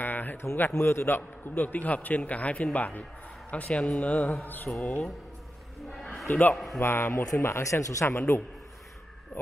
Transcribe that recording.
Hệ thống gạt mưa tự động cũng được tích hợp trên cả hai phiên bản Accent số tự động và một phiên bản Accent số sàn bán đủ.